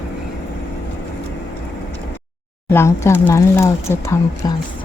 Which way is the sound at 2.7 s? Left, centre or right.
Centre.